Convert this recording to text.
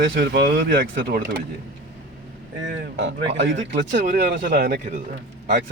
ഏകദേശം ഒരു പകുതി ആക്സിലേറ്റർ കൊടുത്ത് പിടിച്ച്. ഇത് ക്ലച്ച് ഒരു കാരണവശാലും അനക്കരുത്.